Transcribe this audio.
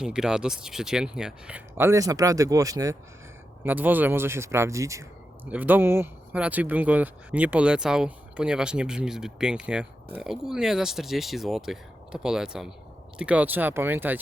Gra dosyć przeciętnie, ale jest naprawdę głośny. Na dworze może się sprawdzić. W domu raczej bym go nie polecał, ponieważ nie brzmi zbyt pięknie. Ogólnie za 40 zł to polecam. Tylko trzeba pamiętać,